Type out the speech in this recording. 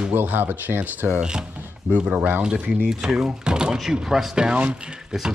You will have a chance to move it around if you need to, but once you press down, this is